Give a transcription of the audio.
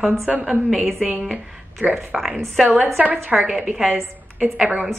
Found some amazing thrift finds. So let's start with Target because it's everyone's